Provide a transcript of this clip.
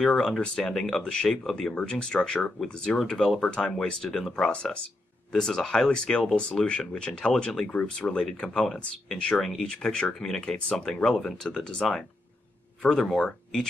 Clearer understanding of the shape of the emerging structure with zero developer time wasted in the process. This is a highly scalable solution which intelligently groups related components, ensuring each picture communicates something relevant to the design. Furthermore, each